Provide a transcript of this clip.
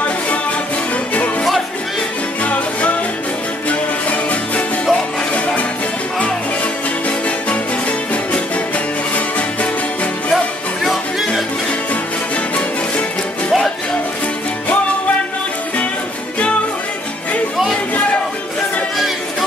Boa noite, meus senhores e senhoras juntamente.